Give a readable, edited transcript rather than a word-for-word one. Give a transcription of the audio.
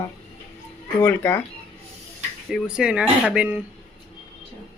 ઢોલકા એવું છે. નાસ્તાબેન.